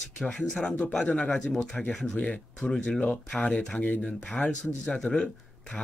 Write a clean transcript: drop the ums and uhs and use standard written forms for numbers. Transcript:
지켜 한 사람도 빠져나가지 못하게 한 후에 불을 질러 바알의 당에 있는 바알 선지자들을 다